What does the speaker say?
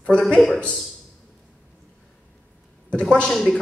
For their papers. But the question becomes,